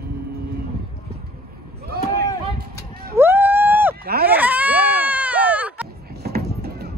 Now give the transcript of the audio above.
Woo! Got it! Yeah!